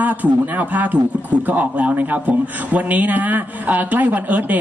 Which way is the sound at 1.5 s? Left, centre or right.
Right.